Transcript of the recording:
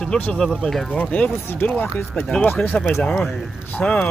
لوٹ سے زیادہ پیدا کو۔ خو سی دور وخت پیدا۔ دور وخت پیدا، ہاں۔